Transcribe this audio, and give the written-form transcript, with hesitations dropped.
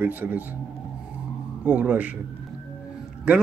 վերցրեց։ Օղրաշը։